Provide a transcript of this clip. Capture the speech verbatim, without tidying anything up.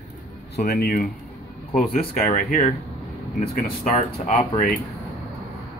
So then you close this guy right here, and it's gonna start to operate.